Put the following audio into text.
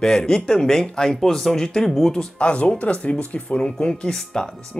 E também a imposição de tributos às outras tribos que foram conquistadas.